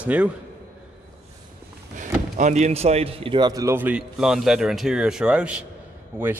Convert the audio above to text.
New. On the inside, you do have the lovely blonde leather interior throughout with